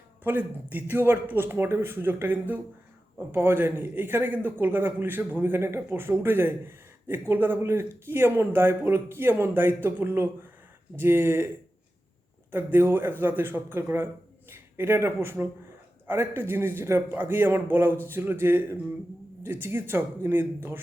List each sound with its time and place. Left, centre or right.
0.3 s a man's voice: right
12.5 s a man's voice: right